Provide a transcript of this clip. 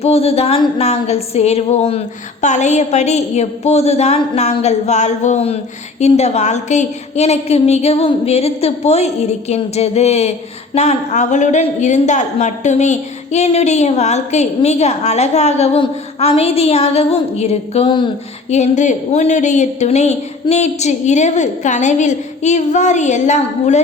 எப்போதுதான் நாங்கள் சேர்வோம்? பழையபடி எப்போதுதான் நாங்கள் வாழ்வோம்? இந்த வாழ்க்கை எனக்கு மிகவும் வெறுத்து போய் இருக்கின்றது. நான் அவளுடன் இருந்தால் மட்டுமே என்னுடைய வாழ்க்கை மிக அழகாகவும் அமைதியாகவும் இருக்கும் என்று உன்னுடைய துணை நேற்று இரவு கனவில் இவ்வாறு எல்லாம்.